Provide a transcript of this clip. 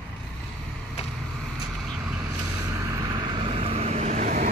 (no speech)